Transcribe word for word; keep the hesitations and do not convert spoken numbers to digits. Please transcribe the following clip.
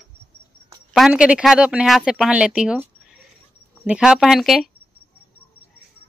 पहन के दिखा दो, अपने हाथ से पहन लेती हो, दिखाओ पहन के।